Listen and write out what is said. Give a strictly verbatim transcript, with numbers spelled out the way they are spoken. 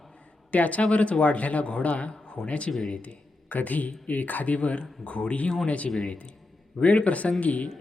त्याच्यावरच वाढलेला घोडा होण्याची वेळ येते. कधी एखादीवर घोडीही होण्याची वेळ येते. वेळ प्रसंगी.